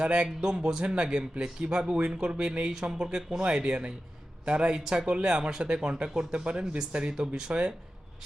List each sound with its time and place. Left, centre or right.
0.0 s speech: centre